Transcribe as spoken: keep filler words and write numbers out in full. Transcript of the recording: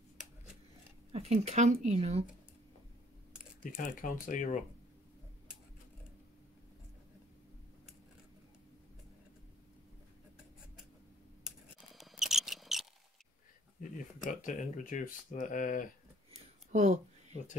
I can count, you know. You can't count zero. You, you forgot to introduce the, uh, Oh. the